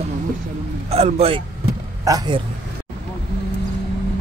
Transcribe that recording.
Al-baik akhir.